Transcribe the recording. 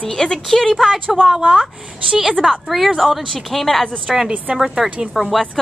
Is a cutie pie Chihuahua. She is about 3 years old and she came in as a stray on December 13th from West Coast.